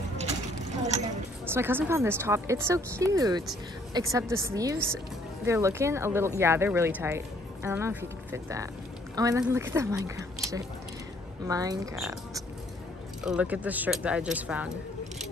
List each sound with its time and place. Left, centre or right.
0.8 s a sound: right
1.4 s speech: centre
11.4 s speech: centre
13.2 s speech: centre